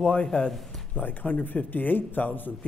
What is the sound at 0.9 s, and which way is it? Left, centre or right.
A man's voice, left.